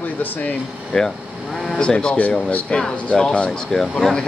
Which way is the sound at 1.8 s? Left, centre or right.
Centre.